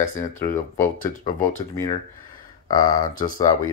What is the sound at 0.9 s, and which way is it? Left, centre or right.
Speech, left.